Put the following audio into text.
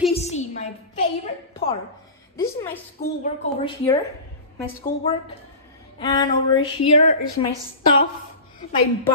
PC, my favorite part. This is my schoolwork over here. My schoolwork. And over here is my stuff, my